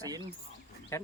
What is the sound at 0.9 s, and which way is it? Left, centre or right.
Speech, centre.